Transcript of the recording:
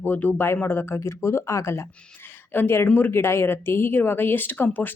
ಬಾಯ್ ಮಾಡೋದಕ್ಕಾಗಿರ್ಬೋದು ಆಗಲ್ಲ. ಒಂದು 2-3 ಗಿಡ ಇರುತ್ತೆ. ಹೀಗಿರುವಾಗ ಎಷ್ಟು ಕಂಪೋಸ್ಟ್.